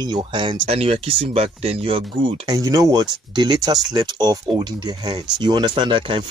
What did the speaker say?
Your hands and you are kissing back, then you are good. And you know what? They later slept off holding their hands. You understand that kind of